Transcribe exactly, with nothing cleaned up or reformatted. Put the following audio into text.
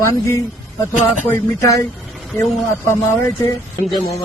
વાનગી અથવા કોઈ મીઠાઈ એવું આપવામાં આવે છે. જેમ જેમ.